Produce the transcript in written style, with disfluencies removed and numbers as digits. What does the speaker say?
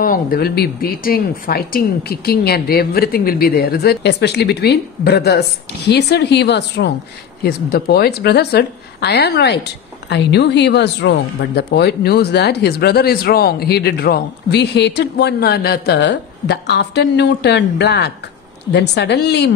There will be beating, fighting, kicking, and everything will be there, is it? Especially between brothers. He said he was wrong. The poet's brother said, I am right. I knew he was wrong, but the poet knew that his brother is wrong. He did wrong. We hated one another. The afternoon turned black. Then suddenly